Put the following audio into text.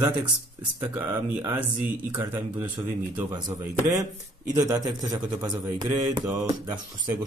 Dodatek z pekami Azji i kartami bonusowymi do bazowej gry. I dodatek też jako do bazowej gry dla szóstego.